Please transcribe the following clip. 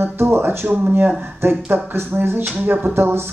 То, о чем мне так косноязычно я пыталась.